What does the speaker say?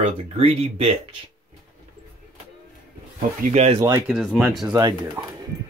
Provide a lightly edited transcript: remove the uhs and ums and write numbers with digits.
The Greedy Bitch. Hope you guys like it as much as I do.